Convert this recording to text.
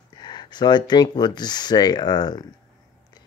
So I think we'll just say,